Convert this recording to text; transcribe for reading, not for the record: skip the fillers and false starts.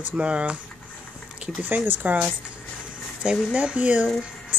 Tomorrow. Keep your fingers crossed. Say we love you.